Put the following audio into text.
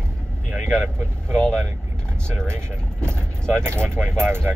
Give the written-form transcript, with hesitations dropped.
You know, you got to put all that into consideration. So I think 125 is actually.